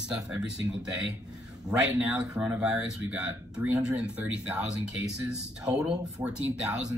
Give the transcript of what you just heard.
Stuff every single day. Right now, the coronavirus, we've got 330,000 cases total, 14,000.